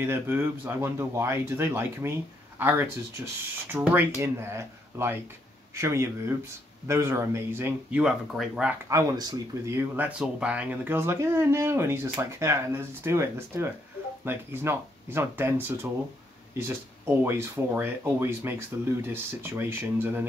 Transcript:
Their boobs, I wonder why. Do they like me? Arata's just straight in there, like, show me your boobs. Those are amazing. You have a great rack. I want to sleep with you. Let's all bang. And the girl's like, eh, no. And he's just like, yeah, let's do it. Let's do it. Like, he's not dense at all. He's just always for it, always makes the lewdest situations, and then